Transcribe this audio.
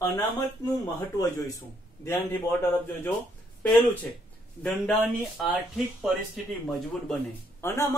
અનામતનું મહત્વ જોઈશું. ધ્યાનથી બોર્ડ તરફ જોજો. પહેલું છે, ધંધાની આર્થિક પરિસ્થિતિ મજબૂત બને. અનામત.